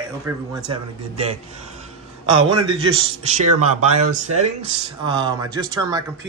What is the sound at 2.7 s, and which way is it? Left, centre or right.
A man's voice, centre.